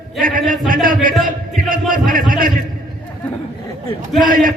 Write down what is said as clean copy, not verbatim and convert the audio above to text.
एखाद्या संडास भेटल, तिकडच मग साऱ्या संडास. तुला.